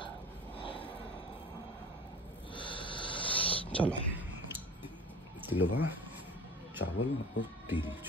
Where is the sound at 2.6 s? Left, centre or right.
Centre.